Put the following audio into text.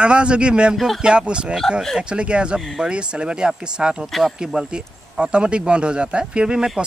Nervous होगी ma'am को क्या पूछूं। एक्चुअली क्या है, जब बड़ी सेलिब्रिटी आपके साथ हो तो आपकी बोलती ऑटोमेटिक बंद हो जाता है। फिर भी मैं।